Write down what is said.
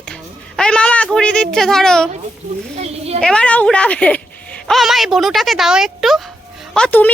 ওই মামা ঘুরিয়ে দিচ্ছে, ধরো। এবার ও উড়াবে। ও মা, এই বনুটাকে দাও একটু। ও তুমি।